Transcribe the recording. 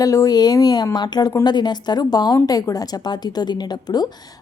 పిల్లలు ఏమి మాట్లాడకుండా తినేస్తారు, బాగుంటాయి కూడా చపాతీతో తినేటప్పుడు.